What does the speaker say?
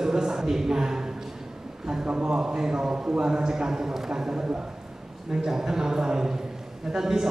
สุรศักดิ์ติดงาน ท่านก็มอบให้รองผู้ว่าราชการจังหวัดกาญจนบุรี เนื่องจากท่านมาไกลและท่านที่